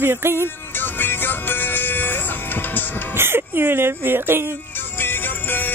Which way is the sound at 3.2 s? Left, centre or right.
Right.